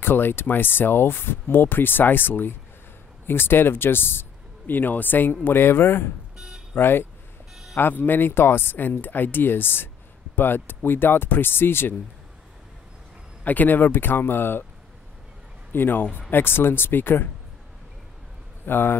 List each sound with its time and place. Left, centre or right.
0.0 s speech: left
6.3 s a sound: centre
6.7 s speech: left
13.4 s speech: left
15.7 s speech: left
18.7 s speech: left